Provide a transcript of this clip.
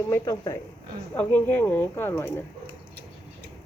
ไม่ต้องใส่ เอาแห้งๆอย่างนี้ก็อร่อยนะ